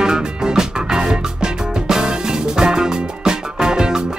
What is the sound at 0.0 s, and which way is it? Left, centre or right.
Music, centre.